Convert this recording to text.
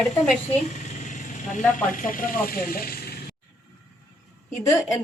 അടുത്ത മെഷീൻ നല്ല പൾചക്രങ്ങളൊക്കെ ഉണ്ട്. ഇത്.